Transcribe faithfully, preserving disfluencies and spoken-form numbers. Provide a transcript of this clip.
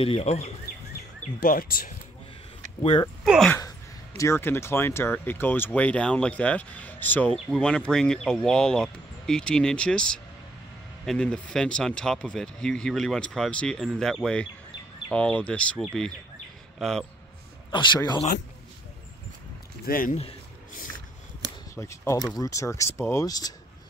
Video, but where uh, Derek and the client are, it goes way down like that. So we want to bring a wall up eighteen inches and then the fence on top of it. He, he really wants privacy, and then that way all of this will be, uh, I'll show you, hold on. Then, like, all the roots are exposed.